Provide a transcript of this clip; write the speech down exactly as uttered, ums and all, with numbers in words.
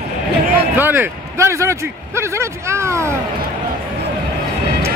Dale, dale Saracchi, dale Saracchi. ¡Ah!